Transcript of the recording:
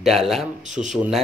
Dalam susunan.